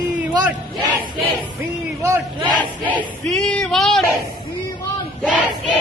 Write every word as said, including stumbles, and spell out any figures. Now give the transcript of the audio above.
We want justice. We want justice. We want. We want justice.